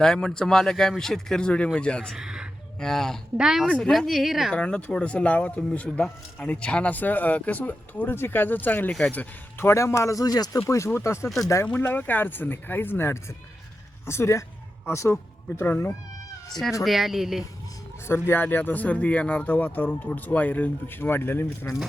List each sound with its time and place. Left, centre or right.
0.0 s speech: centre
2.1 s a sound: centre
2.8 s speech: centre
3.3 s speech: centre
3.7 s speech: centre
4.5 s speech: centre
8.9 s speech: centre
9.1 s speech: left
10.7 s speech: left
11.9 s speech: left
16.5 s speech: centre
18.3 s speech: left